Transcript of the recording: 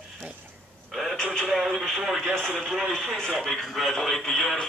Wait. Attention all EV4 guests and employees, please help me congratulate the Yoda.